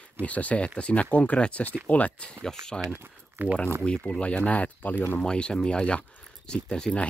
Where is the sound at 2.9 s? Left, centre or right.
Right.